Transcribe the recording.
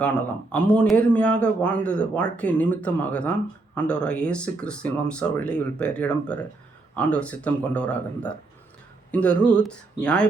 காணலாம். நேர்மையாக வாழ்ந்தது வாழ்க்கை நிமித்தமாக தான் ஆண்டவராக இயேசு கிறிஸ்துவின் வம்சாவளியில் இவள் பெயர் இடம்பெற ஆண்டவர் சித்தம் கொண்டவராக இருந்தார். இந்த ரூத் நியாய.